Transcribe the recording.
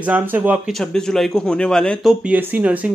Exam है वो आपकी 26 जुलाई को होने वाले हैं। तो बीएससी नर्सिंग।